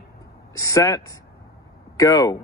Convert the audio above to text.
Set, go.